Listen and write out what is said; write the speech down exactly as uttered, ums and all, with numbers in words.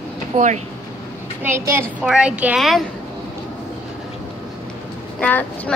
Four. And I did four again. Now it's my